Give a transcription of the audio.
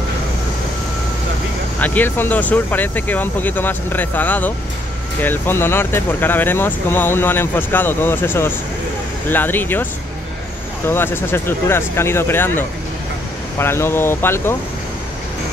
Aquí el fondo sur parece que va un poquito más rezagado que el fondo norte, porque ahora veremos cómo aún no han enfoscado todos esos ladrillos, todas esas estructuras que han ido creando para el nuevo palco.